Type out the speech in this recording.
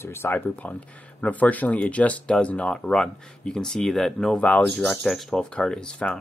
Or Cyberpunk, but unfortunately it just does not run. You can see that no valid DirectX 12 card is found.